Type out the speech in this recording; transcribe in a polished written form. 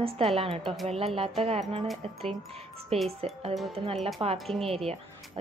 സ്ഥലമാണ് കേട്ടോ. വെള്ളമില്ലാത്ത കാരണമാണ് ഇത്രയും സ്പേസ്. അതുപോലെ തന്നെ നല്ല പാർക്കിംഗ് ഏരിയ.